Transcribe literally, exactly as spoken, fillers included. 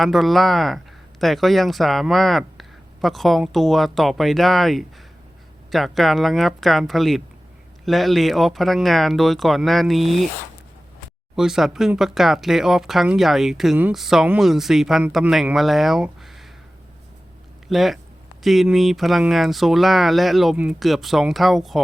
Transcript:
านดอลลาร์ แต่ก็ยังสามารถประคองตัวต่อไปได้ จากการระงับการผลิต และเลย์ออฟพนักงานโดยก่อนหน้านี้ บริษัทเพิ่งประกาศเลย์ออฟครั้งใหญ่ถึง สองหมื่นสี่พัน ตำแหน่งมาแล้ว และจีนมีพลังงานโซล่าร์และลมเกือบสองเท่าของ